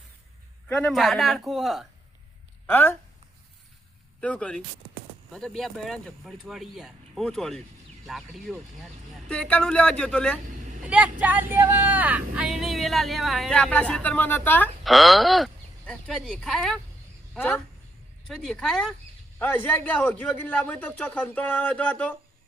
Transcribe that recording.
કને મારે? જાડા હરખો હ. હા, તેવું કર્યું? મને તો બે બૈડા જબ્બર ચોડી યાર. હું ચોળ્યું? લાકડીઓ ધ્યાન ધ્યાન. તે એકાનું લેવા ગયો તો લે? લે ચાલ લેવા, આયણી વેલા લેવા. તે આપણા ખેતરમાં નતા? ચો દેખાય? હા, ચો દેખાય? હા, જ્યાં ગયા હોગી હોગી લાવો તો ચોક હંતોણ આવે તો આ તો.